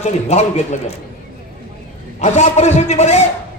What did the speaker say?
हिरावून घेतलं गेलं. अशा परिस्थितीमध्ये.